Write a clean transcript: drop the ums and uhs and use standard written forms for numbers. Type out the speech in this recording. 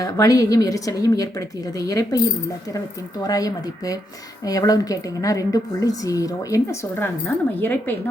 வலியையும் எரிச்சலையும் ஏற்படுத்துகிறது. இரைப்பையில் உள்ள திரவத்தின் தோராய மதிப்பு எவ்வளோன்னு கேட்டிங்கன்னா 2.0. என்ன சொல்கிறாங்கன்னா, நம்ம இரைப்பை என்ன